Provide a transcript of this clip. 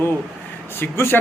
సిగ్గు.